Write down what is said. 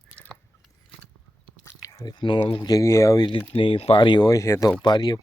રીતનું અમુક જગ્યાએ આવી રીતની પારી હોય છે તો પારીએ.